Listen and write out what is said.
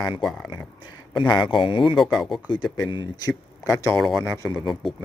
านกว่านะครับ ปัญหาของรุ่นเก่าๆก็คือจะเป็นชิปการ์ดจอร้อนนะครับสำหรับโน้ตบุ๊ก